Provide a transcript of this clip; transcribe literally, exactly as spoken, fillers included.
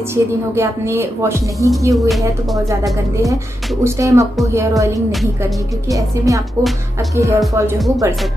छः दिन हो गए आपने वॉश नहीं किए हुए हैं तो बहुत ज़्यादा गंदे हैं, तो उस टाइम आपको हेयर ऑयलिंग नहीं करनी, क्योंकि ऐसे में आपको आपके हेयर फॉल जो है वो बढ़ सकता है।